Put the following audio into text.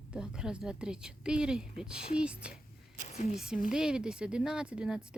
Так, раз, два, три, чотири, п'ять, шість, сім, вісім, дев'ять, 10, 11, 12.